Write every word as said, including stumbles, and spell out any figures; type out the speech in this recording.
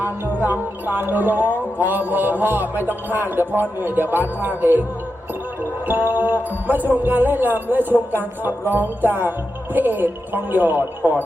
รำการร้อง พอพอพ่อไม่ต้องพากเดี๋ยวพ่อเหนื่อยเดี๋ยวบ้านพากเอง มาชมการไล่ลำและชมการขับร้องจากพระเอกทองหยอดปอด